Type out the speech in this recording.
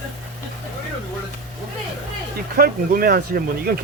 이 칼 궁금해 하시는 분, 이건.